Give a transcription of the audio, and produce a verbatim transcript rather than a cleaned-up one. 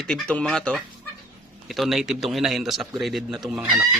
Native tong mga to. Ito native tong inahin, tapos upgraded na tong mga anak niya.